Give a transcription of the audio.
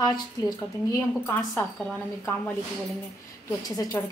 आज क्लियर कर देंगे। ये हमको कांच साफ करवाना, मेरे काम वाली को बोलेंगे तो अच्छे से चढ़।